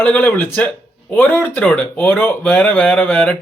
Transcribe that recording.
ആളുകളെ വിളിച്ച് ഓരോരുത്തരോട് ഓരോ വേറെ വേറെ വേറെ.